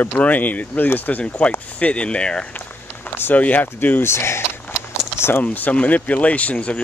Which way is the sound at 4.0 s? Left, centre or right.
Left.